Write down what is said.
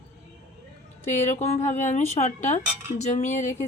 তো এরকমভাবে আমি সরটা জমিয়ে রেখে।